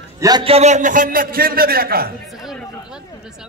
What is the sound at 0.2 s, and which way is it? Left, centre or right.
A man's voice, centre.